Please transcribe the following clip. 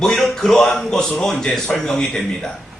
뭐 이런 그러한 것으로 이제 설명이 됩니다.